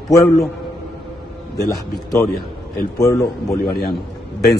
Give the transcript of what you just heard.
Pueblo de las victorias, el pueblo bolivariano.